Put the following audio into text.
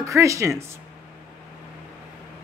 Christians.